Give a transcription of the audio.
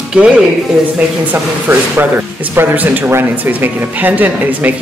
Gabe is making something for his brother. His brother's into running, so he's making a pendant and he's making